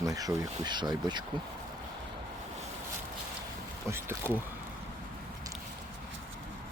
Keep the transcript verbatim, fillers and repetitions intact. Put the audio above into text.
Знайшов якусь шайбочку. Ось таку.